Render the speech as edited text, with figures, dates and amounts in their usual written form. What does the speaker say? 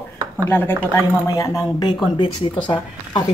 Maglalagay po tayo mamaya ng bacon bits dito sa ating